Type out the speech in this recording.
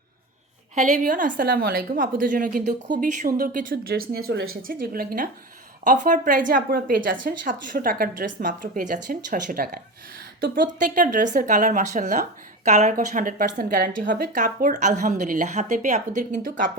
Hello everyone, আসসালামু আলাইকুম। আপুদের জন্য কিন্তু খুবই সুন্দর কিছু ড্রেস নিয়ে চলে এসেছে, যেগুলো কিনা অফার প্রাইজে আপুরা পেয়ে যাচ্ছেন। 700 টাকার ড্রেস মাত্র পেয়ে যাচ্ছেন 600 টাকায়। তো প্রত্যেকটা ড্রেসের কালার মাশাআল্লাহ, কালার কস 100% গ্যারান্টি হবে। কাপড় আলহামদুলিল্লাহ হাতে পেয়ে আপুদের কিন্তু কাপড়।